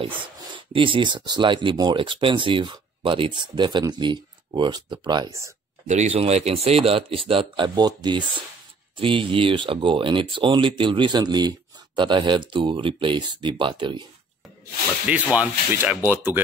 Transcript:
This is slightly more expensive, but it's definitely worth the price. The reason why I can say that is that I bought this 3 years ago, and it's only till recently that I had to replace the battery. But this one, which I bought together